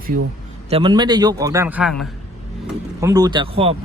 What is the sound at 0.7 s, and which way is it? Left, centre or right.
A man's voice, centre.